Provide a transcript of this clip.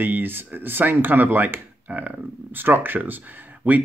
These same kind of like structures.